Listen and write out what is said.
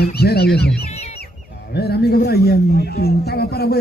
Chera, viejo. A ver, amigo Brian, pintaba para.